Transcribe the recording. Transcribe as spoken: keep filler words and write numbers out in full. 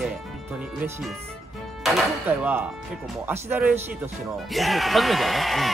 本当に嬉しいです。で、今回は結構もう足だるエフシーとしての初めて初めてやね。